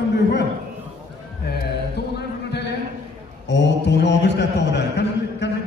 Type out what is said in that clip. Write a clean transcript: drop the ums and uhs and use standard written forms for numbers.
Du är själv? Tony från Norrtälje. Och Tony Averstedt har där. Kanske.